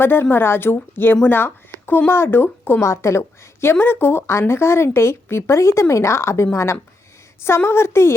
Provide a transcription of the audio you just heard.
యమధర్మరాజు, యమున కుమారుడు, కుమార్తెలు. యమునకు అన్నగారంటే విపరీతమైన అభిమానం. సమవర్తి.